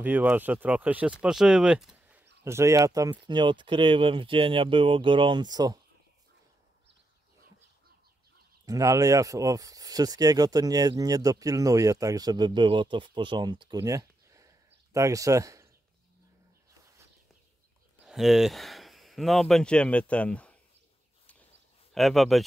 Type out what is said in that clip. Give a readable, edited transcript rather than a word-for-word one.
Mówiła, że trochę się sparzyły, że ja tam nie odkryłem w dzień, a było gorąco. No ale ja wszystkiego to nie dopilnuję tak, żeby było to w porządku, nie? Także no będziemy ten. Ewa będzie.